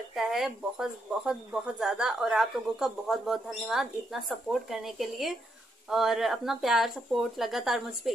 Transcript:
लगता है बहुत बहुत बहुत ज़्यादा। और आप लोगों का बहुत बहुत धन्यवाद इतना सपोर्ट करने के लिए, और अपना प्यार सपोर्ट लगातार मुझ पे।